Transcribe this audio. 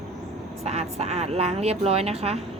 สะอาดสะอาดล้างเรียบร้อยนะคะ